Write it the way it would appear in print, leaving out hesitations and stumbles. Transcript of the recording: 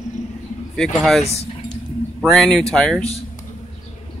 Vehicle has brand new tires.